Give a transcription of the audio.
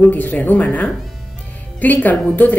Vulguis reanomenar, clica el botó dret.